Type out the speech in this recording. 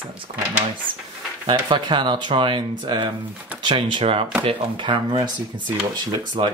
That's quite nice. If I can, I'll try and change her outfit on camera so you can see what she looks like.